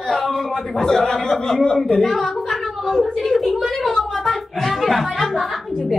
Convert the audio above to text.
Kalau memotivasi orang itu bingung jadi. Kalau aku karena ngomong terus jadi kebingungan nih mau ngomong apa. Ya, kayak banyak banget aku juga.